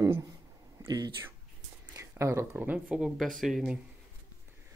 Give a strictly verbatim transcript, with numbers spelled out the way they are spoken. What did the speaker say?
Így. Árakról nem fogok beszélni.